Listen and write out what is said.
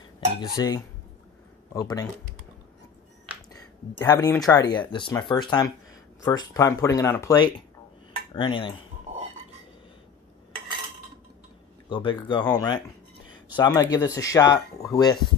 As you can see, opening. Haven't even tried it yet. This is my first time putting it on a plate or anything. Go big or go home, right? So I'm going to give this a shot with